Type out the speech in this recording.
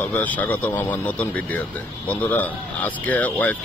স্বাগতম আমার নতুন ভিডিওতে। বন্ধুরা, আজকে ওয়াইফ।